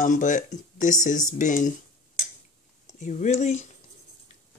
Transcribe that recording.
But this has been a really